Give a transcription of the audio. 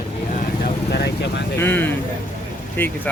Down करायच्या मागे. ठीक आहे.